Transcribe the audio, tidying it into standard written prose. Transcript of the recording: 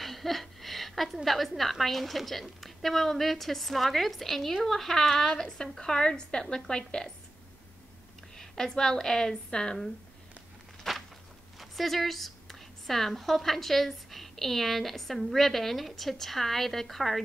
That was not my intention. Then we will move to small groups, and you will have some cards that look like this, as well as some scissors, some hole punches, and some ribbon to tie the card.